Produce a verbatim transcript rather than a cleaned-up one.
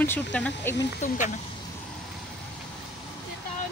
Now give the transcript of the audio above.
Shoot करना, एक minute तुम करना।